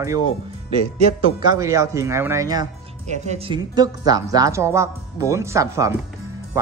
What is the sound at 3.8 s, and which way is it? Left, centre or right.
Speech, centre.